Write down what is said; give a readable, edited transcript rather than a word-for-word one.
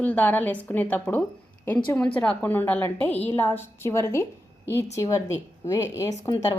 దారాలు వేసుకునేటప్పుడు ఎంచు ముంచు రాకుండా ఉండాలంటే ఈ లాస్ట్ చివరిది ఈ చివరిది వేసుకున్న తర్వాత.